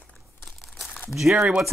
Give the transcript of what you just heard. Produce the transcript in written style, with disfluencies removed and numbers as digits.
Jerry, what's